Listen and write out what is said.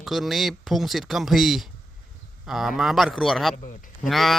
คืนนี้พงศิษฐ์คัมภีร์ มาบ้านกรวดครับ งา